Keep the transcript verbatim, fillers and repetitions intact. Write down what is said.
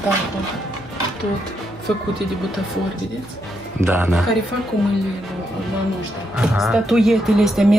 Tot făcute de butafor, vedeți? Da, da. Care fac cu mâinile la noștri. Statuetele astea.